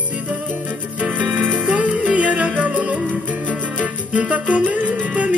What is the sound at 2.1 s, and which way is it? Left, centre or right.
Yodeling, right.